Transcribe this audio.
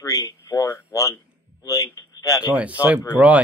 3, 4, 1. Linked. Static. God, it's so bright.